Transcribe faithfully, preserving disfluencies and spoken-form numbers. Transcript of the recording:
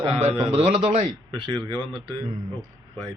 ഒമ്പത് കൊല്ലത്തോളായി. ബഷീർക്ക് വന്നിട്ട്. ഉം. ഓ.